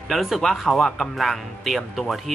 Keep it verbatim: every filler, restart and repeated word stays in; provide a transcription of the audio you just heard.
แล้วรู้สึกว่าเขาอะกำลังเตรียมตัวที่